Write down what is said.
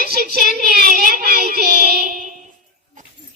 शिक्षण मिळाले पाहिजे.